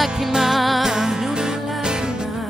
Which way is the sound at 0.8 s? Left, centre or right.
Centre.